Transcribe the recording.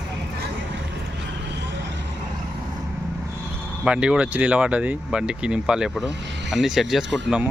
బండి కూడా వచ్చి నిలబడ్డది, బండికి నింపాలి. ఇప్పుడు అన్నీ సెట్ చేసుకుంటున్నాము.